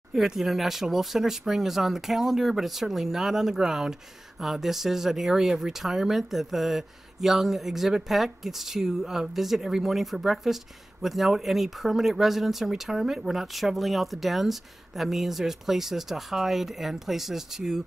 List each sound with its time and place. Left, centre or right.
0.1 s speech: centre